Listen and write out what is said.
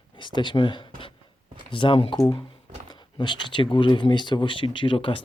Jesteśmy w zamku na szczycie góry w miejscowości Gjirokastër.